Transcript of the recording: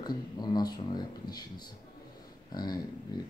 Ondan sonra yapın işinizi. Hani bir